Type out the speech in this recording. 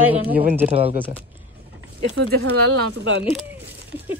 यो पनि जेठालालको छ। यस्तो जेठालाल लाउँछ त अनि।